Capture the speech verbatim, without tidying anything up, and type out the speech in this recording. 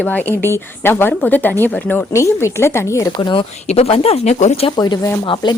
வா ஏண்டி, நான் வரும்போது தனியாக வரணும், நீயும் வீட்டில் தனியாக இருக்கணும். இப்போ வந்தா என்ன குறைச்சா போயிடுவேன் மாப்பிள்ளை.